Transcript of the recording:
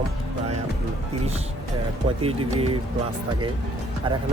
প্রায় আপনার 30-35 degree plus থাকে। আর এখানে।